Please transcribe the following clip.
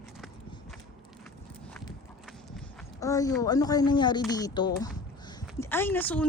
Ayo, ano kaya nangyari dito? Ay, nasunog.